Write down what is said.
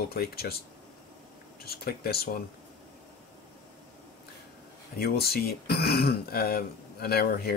Click, just click this one, and you will see an error here.